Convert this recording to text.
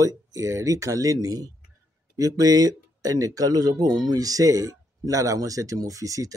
Ẹ̀rí kan lénìí wípé ẹnìkan ló sọ pé òun mú iṣẹ́ ẹ̀ lára àwọn iṣẹ́ tí mo fi síta.